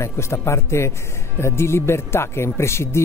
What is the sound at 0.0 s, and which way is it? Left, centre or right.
Speech, left.